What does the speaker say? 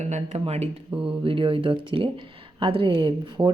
ಅಂತ ಮಾಡಿದ್ದು ವಿಡಿಯೋ ಇದು ಆ್ಯಕ್ಚುಲಿ. ಆದರೆ.